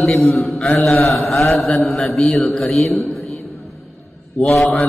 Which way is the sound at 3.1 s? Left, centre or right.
Centre.